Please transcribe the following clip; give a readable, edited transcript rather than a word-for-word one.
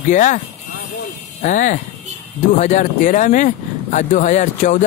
गया है 2013 में और 2014।